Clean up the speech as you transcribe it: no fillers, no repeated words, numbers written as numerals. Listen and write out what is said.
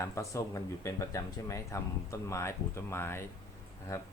ามป้าส้มกันอยู่เป็นประจำใช่ไหมทำต้นไม้ปลูกต้นไม้นะครับ